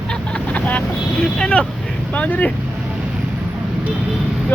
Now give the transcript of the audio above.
Ano? Mga diri.